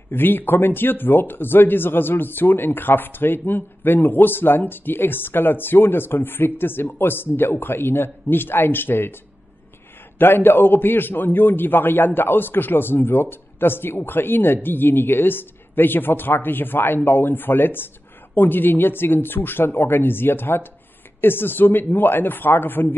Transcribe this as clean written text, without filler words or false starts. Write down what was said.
Wie kommentiert wird, soll diese Resolution in Kraft treten, wenn Russland die Eskalation des Konfliktes im Osten der Ukraine nicht einstellt. Da in der Europäischen Union die Variante ausgeschlossen wird, dass die Ukraine diejenige ist, welche vertragliche Vereinbarungen verletzt und die den jetzigen Zustand organisiert hat, ist es somit nur eine Frage von